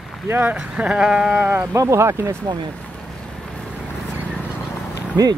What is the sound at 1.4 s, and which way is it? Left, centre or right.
Speech, right.